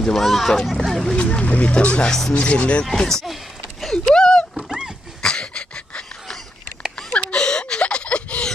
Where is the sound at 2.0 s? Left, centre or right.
Centre.